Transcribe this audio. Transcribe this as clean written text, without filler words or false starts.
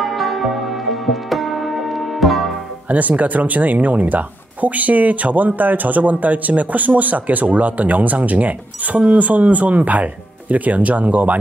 안녕하십니까, 드럼치는 임용훈입니다. 혹시 저번 달, 저저번 달쯤에 코스모스 악기에서 올라왔던 영상 중에 손, 손, 손, 발 이렇게 연주하는 거 많이